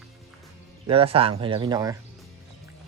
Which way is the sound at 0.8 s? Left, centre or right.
Centre.